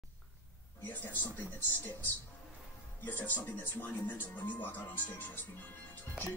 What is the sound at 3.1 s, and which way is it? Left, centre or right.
Music, left.